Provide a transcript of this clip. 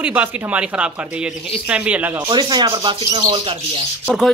पूरी बास्केट हमारी खराब कर दी। ये देखिए इस टाइम भी लगा और इसने यहाँ पर बास्केट में होल कर दिया है। और कोई।